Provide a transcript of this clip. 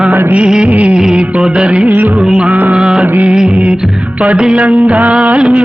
మాది, పొదరిల్లు మాది, పదిలంగా.